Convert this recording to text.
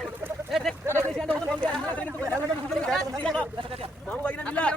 মামু।